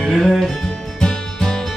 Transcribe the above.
Lay.